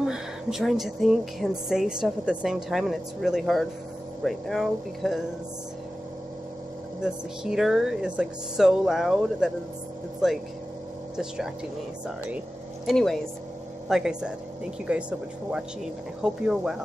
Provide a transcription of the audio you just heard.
I'm trying to think and say stuff at the same time, and it's really hard right now because this heater is like so loud that it's like distracting me. Sorry. Anyways, like I said, thank you guys so much for watching. I hope you're well.